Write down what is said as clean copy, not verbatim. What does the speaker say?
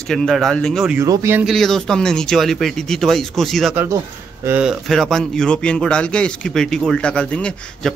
इसके अंदर डाल देंगे। और यूरोपियन के लिए दोस्तों हमने नीचे वाली पेटी थी तो भाई इसको सीधा कर दो, फिर अपन यूरोपियन को डाल के इसकी पेटी को उल्टा कर देंगे। जब।